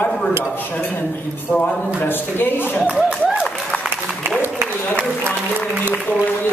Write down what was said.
Reduction and fraud investigation. It's woefully underfunded, and the authority